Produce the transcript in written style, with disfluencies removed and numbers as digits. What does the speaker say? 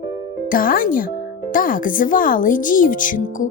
Таня, так звали дівчинку,